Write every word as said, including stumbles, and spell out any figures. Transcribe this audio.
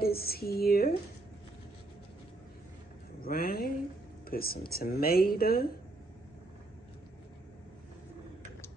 Is here. Right. Put some tomato.